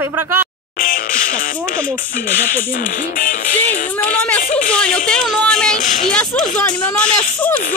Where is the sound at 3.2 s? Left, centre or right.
Left.